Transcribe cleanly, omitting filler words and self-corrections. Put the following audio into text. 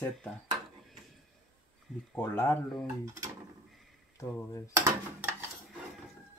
Y colarlo y todo eso.